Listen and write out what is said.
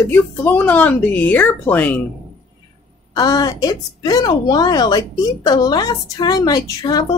Have you flown on the airplane? It's been a while. I think the last time I traveled